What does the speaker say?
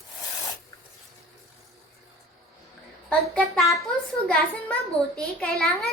Pagkatapos hugasan mabuti, kailangan